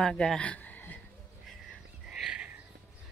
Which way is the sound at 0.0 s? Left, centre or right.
Centre.